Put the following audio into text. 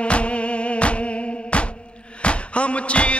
हम।